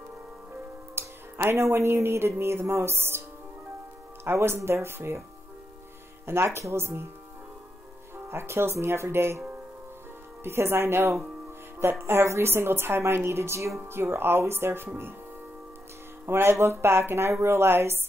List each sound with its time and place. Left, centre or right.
0.9 s a woman's voice: right
6.2 s a woman's voice: right
8.3 s a woman's voice: right
10.4 s a woman's voice: right
16.3 s a woman's voice: right